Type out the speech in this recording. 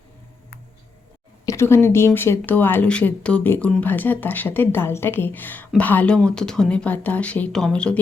একটুখানি ডিম সেদ্ধ, আলু সেদ্ধ, বেগুন ভাজা, তার সাথে ডালটাকে ভালো মতো ধনে পাতা, সেই টমেটো দিয়ে।